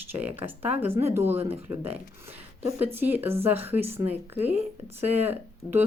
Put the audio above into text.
Ще якась, так, знедолених людей. Тобто ці захисники — це.